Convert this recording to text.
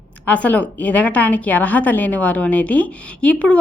అసలు ఎదగటానికి అర్హత లేనివారు అనేది ఇప్పుడు.